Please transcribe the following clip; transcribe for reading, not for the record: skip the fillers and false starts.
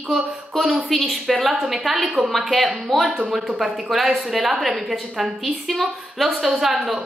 Con un finish perlato metallico, ma che è molto molto particolare sulle labbra e mi piace tantissimo. Lo sto usando.